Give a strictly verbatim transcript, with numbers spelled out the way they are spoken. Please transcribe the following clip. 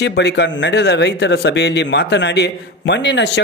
ಬಳಿಕ ನಡೆದ ರೈತರ ಸಭೆಯಲ್ಲಿ ಮಾತನಾಡಿ, ಮಣ್ಣಿನ.